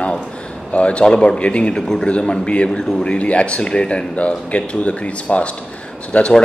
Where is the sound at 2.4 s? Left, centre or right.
Left.